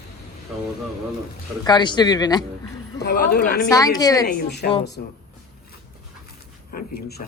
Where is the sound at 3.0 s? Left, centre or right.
Left.